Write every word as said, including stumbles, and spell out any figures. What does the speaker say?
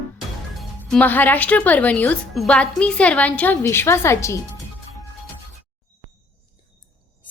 महाराष्ट्र पर्व न्यूज, बातमी सर्वांच्या विश्वासाची.